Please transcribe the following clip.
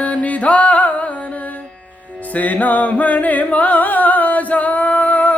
निधान, सेना म्हणे माझा.